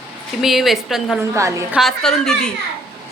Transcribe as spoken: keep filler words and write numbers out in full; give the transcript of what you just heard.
की मी वेस्टर्न घालून का आली, खास करून दीदी.